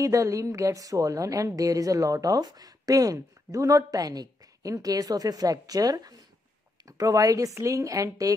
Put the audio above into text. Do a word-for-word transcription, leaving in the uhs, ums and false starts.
The limb gets swollen and there is a lot of pain. Do not panic. In case of a fracture, provide a sling and take.